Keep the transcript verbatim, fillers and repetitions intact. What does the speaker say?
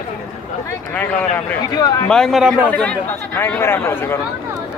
Mic लाउँदा राम्रै हुन्छ। माइकमा राम्रो हुन्छ नि त। माइकमा राम्रो हुन्छ गरौँ।